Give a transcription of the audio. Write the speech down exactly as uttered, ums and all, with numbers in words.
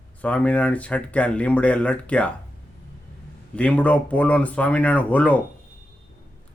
સ્વામિનારાયણ છટક્યા, લીમડે લટક્યા. લીમડો પોલો ને સ્વામિનારાયણ હોલો.